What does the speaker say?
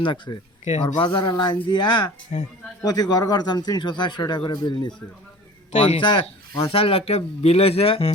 লাগছে। কে? আর বাজারে লাইন দিয়া প্রতি ঘর ঘর 300-400 টাকা করে বিল নিছে। তাই? 50 লাখ টাকা বিল হয়েছে।